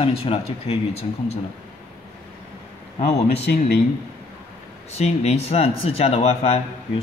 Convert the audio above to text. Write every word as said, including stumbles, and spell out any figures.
上面去了，就可以远程控制了。然后我们先连，先连上自家的 WiFi，比如。